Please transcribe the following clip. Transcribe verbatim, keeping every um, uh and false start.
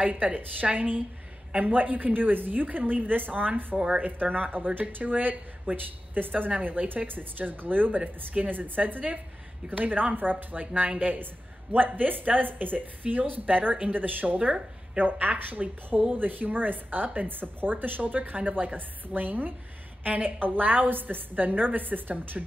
That it's shiny. And what you can do is you can leave this on for if they're not allergic to it, which this doesn't have any latex, it's just glue, but if the skin isn't sensitive, you can leave it on for up to like nine days. What this does is it feels better into the shoulder. It'll actually pull the humerus up and support the shoulder, kind of like a sling. And it allows the, the nervous system to